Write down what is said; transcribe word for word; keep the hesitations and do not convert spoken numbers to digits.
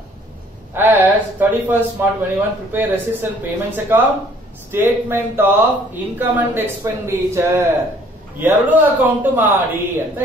As thirty first March twenty one, prepare receipts and payments account, statement of income and expenditure, ಎರಡು account ಮಾಡಿ ಅಂತ.